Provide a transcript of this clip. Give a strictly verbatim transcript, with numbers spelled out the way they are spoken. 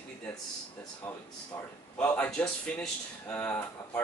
That's, that's how it started. Well, I just finished uh, a part.